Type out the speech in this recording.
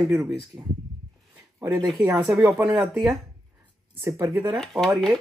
20 rupees की। और ये देखिए यहाँ से भी ओपन हो जाती है सिपर की तरह, और ये।